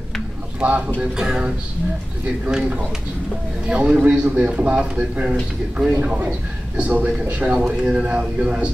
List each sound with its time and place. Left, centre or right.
0.6 s speech: right
1.1 s speech: centre
3.6 s speech: centre
7.8 s speech: centre